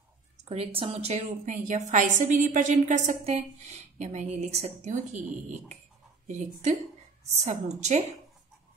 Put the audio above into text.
इसको रिक्त समुच्चय रूप में या फाई से भी रिप्रेजेंट कर सकते हैं, या मैं ये लिख सकती हूँ कि ये एक रिक्त समुच्चय।